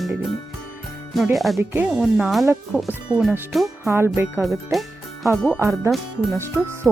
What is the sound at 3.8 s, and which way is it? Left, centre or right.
Music, right.